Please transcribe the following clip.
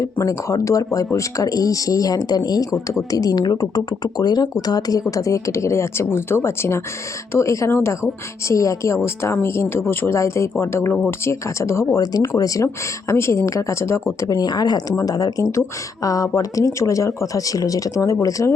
মানে ঘর দুয়ার পয় পরিষ্কার এই সেই হ্যান ত্যান এই করতে করতেই দিনগুলো টুকটুক টুকটুক করে না কোথা থেকে কোথা থেকে কেটে কেটে যাচ্ছে বুঝতেও পারছি না। তো এখানেও দেখো সেই একই অবস্থা, আমি কিন্তু প্রচুর দাঁড়িয়ে দাঁড়িয়ে পর্দাগুলো ভরছি। কাঁচা ধোয়া পরের দিন করেছিলাম, আমি সেদিনকার কাঁচা ধোয়া করতে পারিনি। আর হ্যাঁ, তোমার দাদার কিন্তু পরের দিনই চলে যাওয়ার কথা ছিল, যেটা তোমাদের বলেছিলাম।